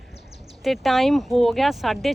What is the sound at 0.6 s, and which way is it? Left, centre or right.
A woman's voice, centre.